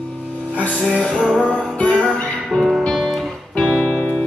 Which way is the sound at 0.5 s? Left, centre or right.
Left.